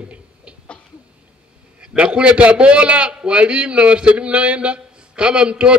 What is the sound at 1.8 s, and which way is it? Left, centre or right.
A man's voice, right.